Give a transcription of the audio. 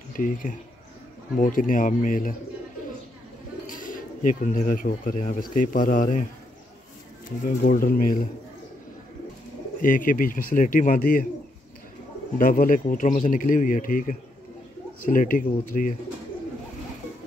ठीक है, बहुत ही नायाब मेल है। ये कुंदे का शौक करें आप, इसके ही पर आ रहे हैं। ठीक है, गोल्डन मेल है। एक के बीच में स्लेटी मादी है, डबल एक कबूतरों में से निकली हुई है। ठीक है, स्लेटी कबूतरी है।